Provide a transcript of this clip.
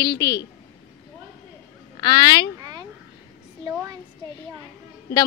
Guilty and slow and steady on. The.